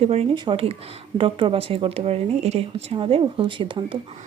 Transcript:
পারিনি, সঠিক ডক্টর বাছাই করতে পারিনি। এটাই হচ্ছে আমাদের ভুল সিদ্ধান্ত।